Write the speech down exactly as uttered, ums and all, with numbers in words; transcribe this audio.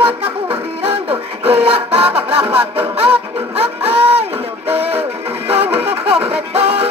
Acabo virando e acaba pra fazer. Ai, ai, ai, meu Deus, como sou sofredor.